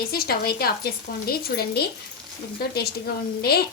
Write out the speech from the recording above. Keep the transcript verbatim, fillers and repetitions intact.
Stove అయితే of చేసుకోండి. చూడండి, ఎంతో టేస్టీగా ఉండే.